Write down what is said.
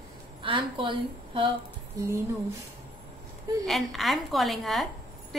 I'm calling her Leenu. And I'm calling her.